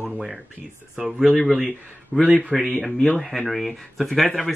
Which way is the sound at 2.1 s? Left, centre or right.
Right.